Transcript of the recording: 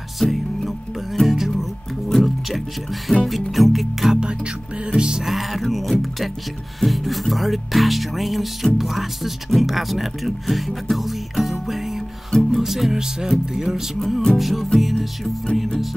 I say nope, and Europa will eject you. If you don't get caught by Jupiter, Saturn won't protect you. You farted past Uranus, you blast this tune past Neptune. I go the other way and almost intercept the Earth's moon. Show Venus your freeness.